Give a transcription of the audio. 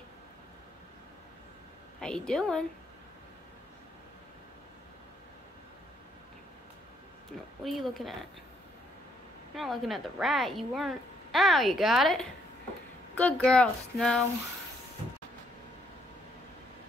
How you doing? What are you looking at? You're not looking at the rat, you weren't. Oh, you got it. Good girl, Snow.